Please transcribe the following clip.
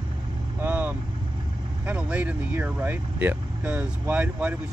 Kind of late in the year, right? Yep. Because why did we